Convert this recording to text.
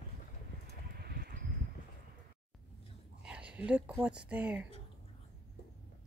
And look what's there.